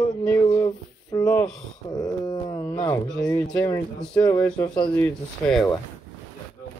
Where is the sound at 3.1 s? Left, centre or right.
Centre.